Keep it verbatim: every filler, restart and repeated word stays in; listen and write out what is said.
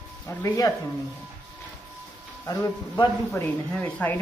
और भैया चुन्नी है और वे बाजू पर ही है, वे साइड।